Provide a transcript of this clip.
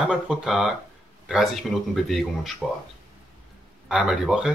Einmal pro Tag 30 Minuten Bewegung und Sport. Einmal die Woche.